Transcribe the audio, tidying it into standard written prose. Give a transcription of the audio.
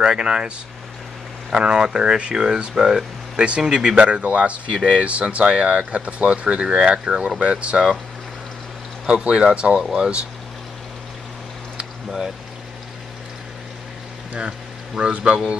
Dragoneyes. I don't know what their issue is, but they seem to be better the last few days since I cut the flow through the reactor a little bit, so hopefully that's all it was. But yeah, rose bubbles